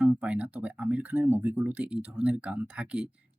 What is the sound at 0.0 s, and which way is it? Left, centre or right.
Speech, centre.